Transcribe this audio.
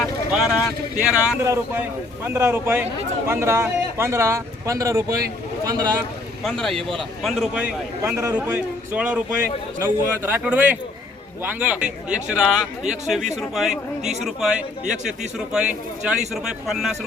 12, 13, 15 रुपये, 15 रुपये, 15, 15, 15 रुपये, 15, 15, हे बोला, 15 रुपये, 15 रुपये, 16 रुपये, 90, राठोड भाई. वांग 110, 120 रुपये, 30 रुपये, 130 रुपये, 40 रुपये, 50.